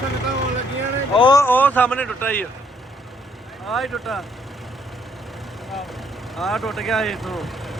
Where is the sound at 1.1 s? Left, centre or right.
Centre.